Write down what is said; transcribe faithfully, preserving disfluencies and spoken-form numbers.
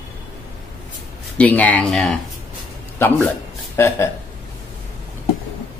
Đi ngang tấm lịch.